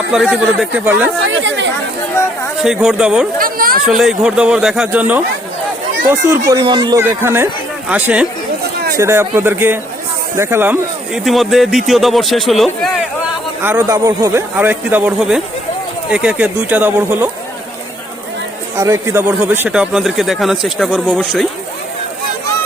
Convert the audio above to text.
আপনারা ইতিমধ্যে দেখতে পারলেন সেই ঘোড়দৌড়। আসলে এই ঘোড়দৌড় দেখার জন্য প্রচুর পরিমাণ লোক এখানে আসে, সেটাই আপনাদেরকে দেখালাম। ইতিমধ্যে দ্বিতীয় দাবড় শেষ হলো, আরো দাবড় হবে, আরো একটি দাবড় হবে। একে একে দুইটা দাবড় হলো, আরো একটি দাবড় হবে, সেটা আপনাদেরকে দেখানোর চেষ্টা করব অবশ্যই।